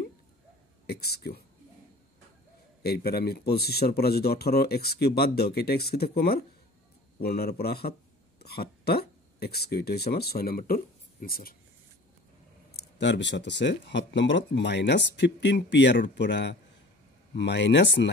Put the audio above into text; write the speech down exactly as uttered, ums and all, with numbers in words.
X cube. এইবাৰ আমি পঁচিছৰ পৰা যদি ওঠৰ এক্স কিউব বাদ দিওঁ, কেইটা এক্স কিউব থাকিব আমাৰ? পোন্ধৰৰ পৰা সাত, সাতটা এক্স কিউব। এইটো হৈছে আমাৰ ছয় নম্বৰটোৰ এনচাৰ। তাৰপিছত আছে সাত নম্বৰত minus fifteen P আৰৰ পৰা মাইনাছ।